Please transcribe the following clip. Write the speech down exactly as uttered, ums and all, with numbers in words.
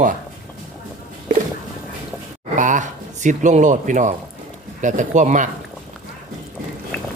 ปลาซิดลงโลดพี่น้อง แล้วแต่ความมัก